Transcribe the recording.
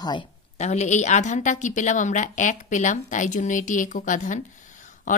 হয়। তাহলে এই আধানটা কি পেলাম আমরা? 1 পেলাম, তাই জন্য এটি একক আধান।